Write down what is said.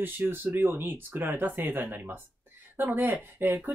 収するように作られた製剤になります。なので、